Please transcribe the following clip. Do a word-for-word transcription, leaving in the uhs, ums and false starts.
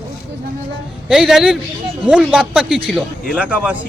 এই র্যালির মূল বার্তা কি ছিল? এলাকাবাসী।